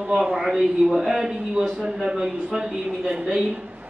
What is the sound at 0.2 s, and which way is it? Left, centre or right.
A man's voice, centre.